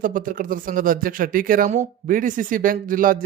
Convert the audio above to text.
ಪತ್ರಕರ್ತರ ಸಂಘದ ಅಧ್ಯಕ್ಷ TK Ramu, BDCC bank ಜಿಲ್ಲಾಧ್ಯಕ್ಷ.